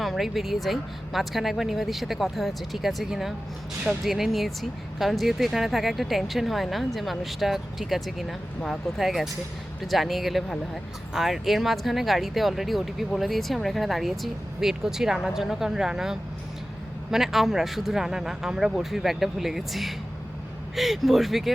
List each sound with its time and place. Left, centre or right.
0.0 s speech: centre